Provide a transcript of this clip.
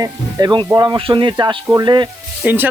এবং পরামর্শ নিয়ে চাষ করলে।